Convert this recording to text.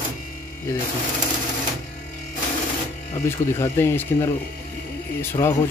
ये देखें, अब इसको दिखाते हैं, इसके अंदर ये सुराख हो।